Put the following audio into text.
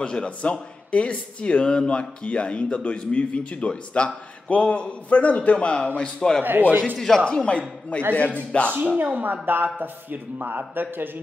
Geração este ano aqui ainda, 2022, tá? O Fernando tem uma história boa, a gente já tinha uma ideia de data. Tinha uma data firmada que a gente